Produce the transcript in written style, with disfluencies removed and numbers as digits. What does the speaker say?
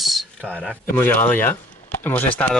Caraca. Hemos llegado ya. Hemos estado.